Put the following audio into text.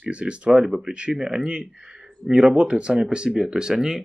Средства либо причины, они не работают сами по себе. То есть они